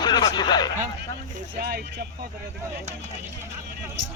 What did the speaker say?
बक्षीस आहे. त्याच्या आईच्या पदरात गेला.